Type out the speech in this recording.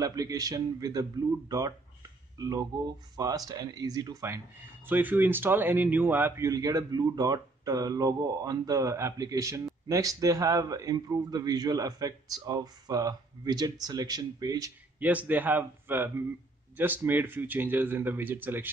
Application with a blue dot logo, fast and easy to find. So if you install any new app, you'll get a blue dot logo on the application. Next, they have improved the visual effects of widget selection page. Yes, they have just made few changes in the widget selection.